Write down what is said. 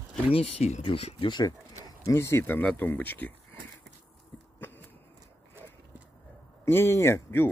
Принеси, Дюша, Дюша, неси там на тумбочке. Не-не-не, Дю.